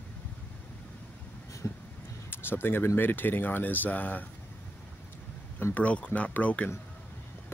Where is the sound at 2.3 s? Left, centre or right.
Left.